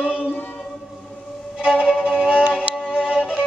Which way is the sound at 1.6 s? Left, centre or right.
Centre.